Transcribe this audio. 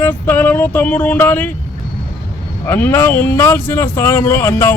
స్థానంలో తమ్ముడు ఉండాలి, అన్న ఉండాల్సిన స్థానంలో అన్న.